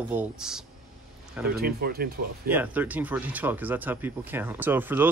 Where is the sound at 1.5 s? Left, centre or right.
Right.